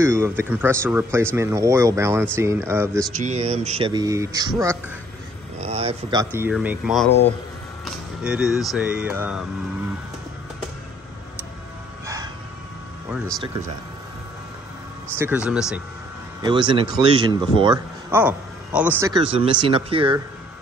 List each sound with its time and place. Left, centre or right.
0.0 s speech: centre
3.2 s speech: right
5.6 s speech: right; by 9.5 s centre
15.1 s speech: centre
16.3 s speech: centre
18.2 s speech: centre